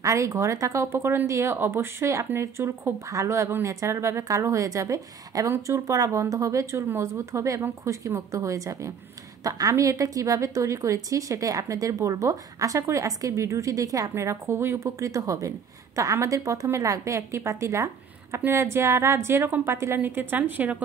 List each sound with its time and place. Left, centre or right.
0.0 s a woman's voice: right